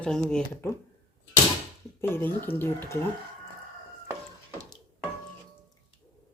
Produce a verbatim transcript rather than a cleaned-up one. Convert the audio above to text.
கிழங்கு வேகட்டும். இப்போ இதையும் கிண்டி விட்டுக்கலாம்.